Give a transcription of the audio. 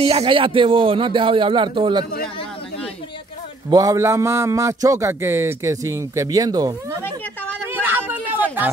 Ya cállate vos, no has dejado de hablar todo la... Vos hablás más choca que viendo. No ves que estaba de.